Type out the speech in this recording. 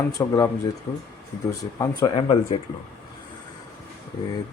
500 ગ્રામ જેટલું લીધું છે, 500 ml જેટલું. હવે.